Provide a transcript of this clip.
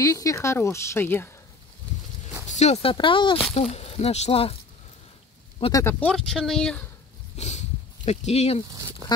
Орехи хорошие. Все собрала, что нашла. Вот это порченые. Такие.